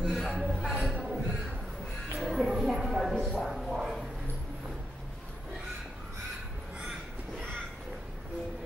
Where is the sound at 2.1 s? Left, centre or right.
Centre.